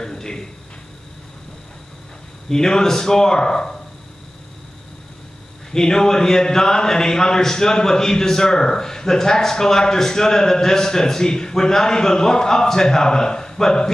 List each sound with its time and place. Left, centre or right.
0.0 s a sound: centre
2.5 s a man's voice: centre
5.7 s a man's voice: centre